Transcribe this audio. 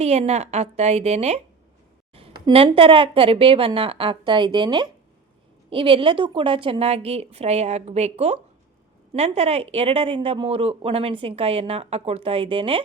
ಹಾಕ್ತಾ ಇದ್ದೇನೆ. ನಂತರ ಕರಿಬೇವನ್ನು ಹಾಕ್ತಾ ಇದ್ದೇನೆ. ಇವೆಲ್ಲದೂ ಕೂಡ ಚೆನ್ನಾಗಿ ಫ್ರೈ ಆಗಬೇಕು. ನಂತರ 2ರಿಂದ 3 ಒಣಮೆಣಸಿನ್ಕಾಯನ್ನು ಹಾಕ್ಕೊಳ್ತಾ ಇದ್ದೇನೆ.